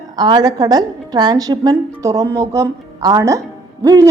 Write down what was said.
ആഴക്കടൽ ട്രാൻസ്ഷിപ്മെന്റ് തുറമുഖം ആണ് വിഴിഞ്ഞം.